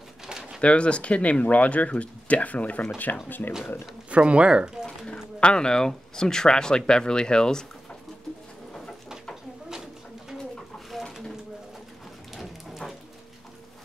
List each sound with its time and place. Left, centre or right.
0.3 s bird: centre
0.6 s speech: left
4.1 s speech: right
4.8 s speech: centre
9.3 s a sound: centre
10.3 s bird: centre
12.4 s dog: centre